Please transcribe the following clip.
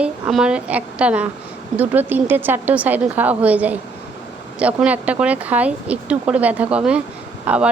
আমার একটা না, দুটো তিনটে চারটেও সারিডন খাওয়া হয়ে যায়। যখন একটা করে খাই একটু করে ব্যথা কমে, আবার।